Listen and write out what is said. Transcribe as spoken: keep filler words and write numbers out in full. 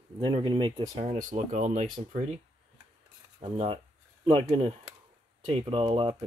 Then we're gonna make this harness look all nice and pretty. I'm not, not gonna tape it all up.